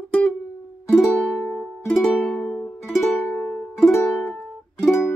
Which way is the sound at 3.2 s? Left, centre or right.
Left.